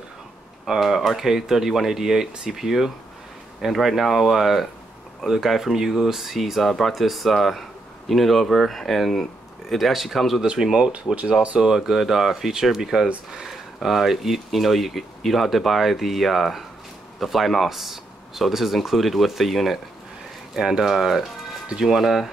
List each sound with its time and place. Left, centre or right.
0.7 s speech: centre
10.4 s speech: centre